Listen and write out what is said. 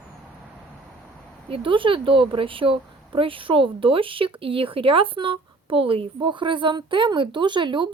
І дуже добре, що пройшов дощик і їх рясно полив, бо хризантеми дуже люблять.